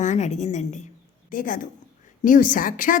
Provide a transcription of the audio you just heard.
అని అడిగిందండి. అంతేకాదు, నీవు సాక్షాత్